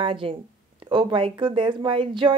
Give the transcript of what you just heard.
Imagine. Oh my goodness, my joy.